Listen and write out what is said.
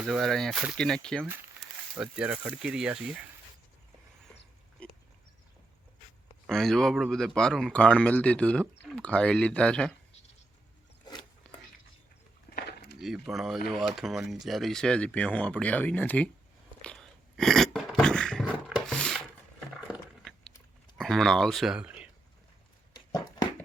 જવાર અહીંયા ખડકી નાખીએ અમે. તો અત્યારે ખડકી રહ્યા છીએ. અહીં જો આપણે બધા પારું ખાણ મેલ દીધું હતું, ખાઈ લીધા છે. એ પણ હવે જો હાથમાં તૈયારી છે, હજી ભેહું આપણી આવી નથી, હમણાં આવશે આગળ.